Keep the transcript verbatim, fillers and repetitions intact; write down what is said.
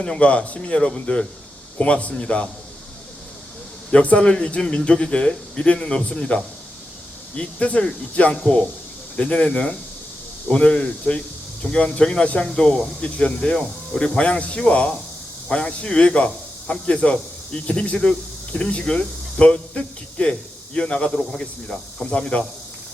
청년과 시민 여러분들 고맙습니다. 역사를 잊은 민족에게 미래는 없습니다. 이 뜻을 잊지 않고 내년에는 오늘 저희 존경하는 정인화 시장님도 함께 주셨는데요. 우리 광양시와 광양시의회가 함께해서 이 기림식을, 기림식을 더 뜻깊게 이어나가도록 하겠습니다. 감사합니다.